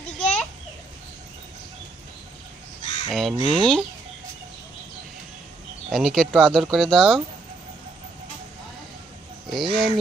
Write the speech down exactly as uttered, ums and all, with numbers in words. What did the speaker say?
Annie, অ্যানিকে একটু আদর করে দাও। এই অ্যানি।